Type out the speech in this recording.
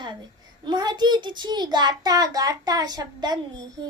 महती तिची गाता गाता शब्दांनीही.